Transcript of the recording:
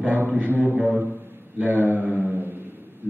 Pas toujours la.